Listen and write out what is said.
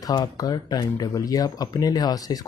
था आपका time table. ये आप अपने लिहाज से इसको।